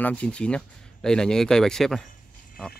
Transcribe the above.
599 nhá. Đây là những cái cây bạch xếp này. Đó.